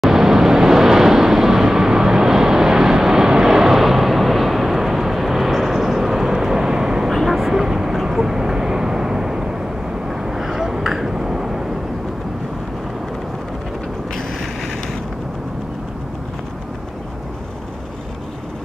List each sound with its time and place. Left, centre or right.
0.0 s vehicle: centre
7.1 s vehicle: centre